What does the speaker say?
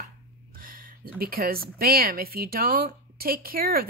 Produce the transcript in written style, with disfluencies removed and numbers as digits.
Because bam, if you don't take care of